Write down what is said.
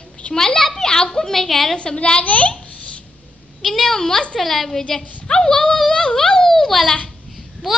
शमाइला आपी आपको मैं कह रहा हूँ समझ आ गई, कितने मस्त वाला भेजा वाला।